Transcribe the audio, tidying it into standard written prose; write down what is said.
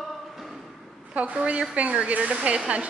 Poke her with your finger, get her to pay attention.